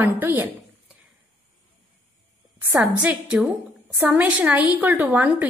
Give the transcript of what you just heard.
1 to n. Subject to summation I equal to 1 to